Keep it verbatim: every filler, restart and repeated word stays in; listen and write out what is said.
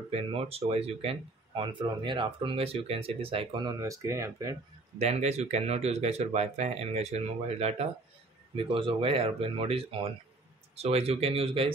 Airplane mode. So guys, you can on from here. After guys, you can see this icon on your screen, airplane. Then guys, you cannot use guys your Wi-Fi and guys your mobile data because of guys airplane mode is on. So guys, you can use guys.